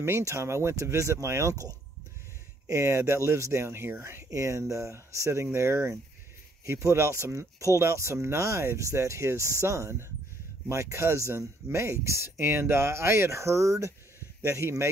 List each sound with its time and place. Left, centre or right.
0.0 s speech: right
2.7 s speech: right
4.1 s speech: right
6.6 s speech: right
14.4 s speech: right